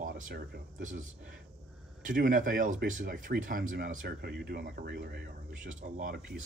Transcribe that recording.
Lot of Cerakote. This is, to do an FAL is basically like 3 times the amount of Cerakote you do on like a regular AR. There's just a lot of pieces.